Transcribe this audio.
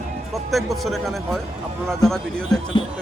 প্রত্যেক বছর এখানে হয়। আপনারা যারা ভিডিও দেখছেন, প্রত্যেক।